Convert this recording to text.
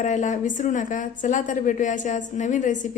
करायला विसरू नका. चला तर भेटूया अशाच नवीन रेसिपी.